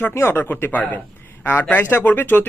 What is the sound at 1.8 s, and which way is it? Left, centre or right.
Speech, left.